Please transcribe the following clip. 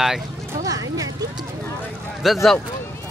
Rất rộng.